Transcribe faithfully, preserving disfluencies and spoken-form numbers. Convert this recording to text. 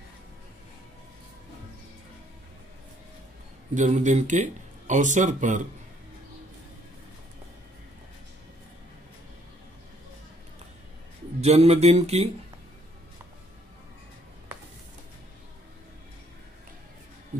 जन्मदिन के अवसर पर जन्मदिन की।